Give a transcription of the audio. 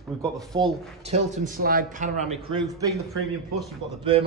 We've got the full tilt and slide panoramic roof. Being the Premium Plus, you've got the Burma.